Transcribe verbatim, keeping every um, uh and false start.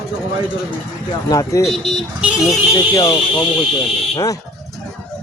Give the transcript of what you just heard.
নাতি মুখ দেখিয়াও কম হইতে না। হ্যাঁ।